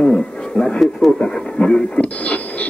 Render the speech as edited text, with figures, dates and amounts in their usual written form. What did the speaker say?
На частотах 9.